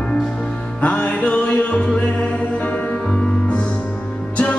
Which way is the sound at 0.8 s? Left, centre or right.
Left.